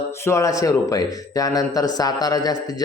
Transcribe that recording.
1600 रुपये. त्यानंतर सातारा जास्तीत.